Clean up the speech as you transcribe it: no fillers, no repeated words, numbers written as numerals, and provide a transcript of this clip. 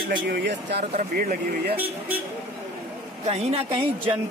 लगी हुई है, चारों तरफ भीड़ लगी हुई है। कहीं ना कहीं।